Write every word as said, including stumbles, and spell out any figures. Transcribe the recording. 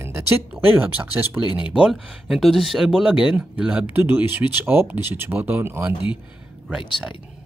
And that's it. Okay, you have successfully enabled. And to disable again, you'll have to do is switch off the switch button on the right side.